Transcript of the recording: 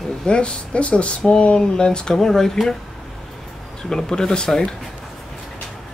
There's a small lens cover right here. So you're going to put it aside.